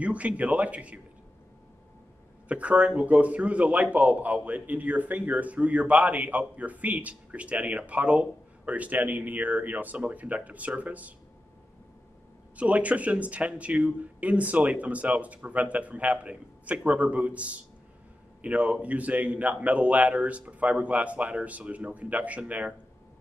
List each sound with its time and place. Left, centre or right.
0.0 s a man's voice: centre
2.4 s a man's voice: centre
12.5 s a man's voice: centre